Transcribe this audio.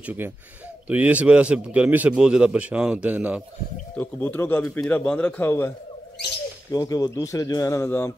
चुके हैं, तो ये इस वजह से गर्मी से बहुत ज़्यादा परेशान होते हैं जनाब। तो कबूतरों का भी पिंजरा बांध रखा हुआ है, क्योंकि वो दूसरे जो है ना निज़ाम।